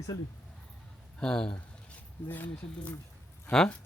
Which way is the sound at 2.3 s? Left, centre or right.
Left.